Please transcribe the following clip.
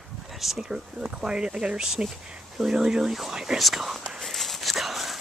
I gotta sneak really, really quiet. I gotta sneak really, really, really quiet. Let's go. Let's go.